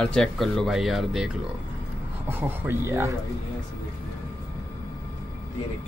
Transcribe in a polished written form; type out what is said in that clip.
Check कर लो भाई यार, देख लो। ओह यार।